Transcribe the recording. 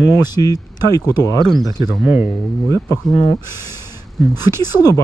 申したいことはあるんだけども、やっぱこの、不起訴の場